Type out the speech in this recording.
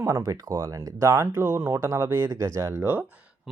మనం పెట్టుకోవాలండి. దాంట్లో 145 గజాల్లో.